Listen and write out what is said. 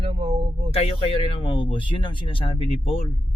Lang maubos. Kayo-kayo rin ang maubos. Yun ang sinasabi ni Paul.